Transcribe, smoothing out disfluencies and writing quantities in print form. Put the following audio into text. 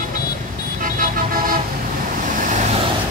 (no speech)